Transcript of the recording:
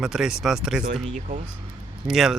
3, 17.30. Сьогодні їхав? Ні.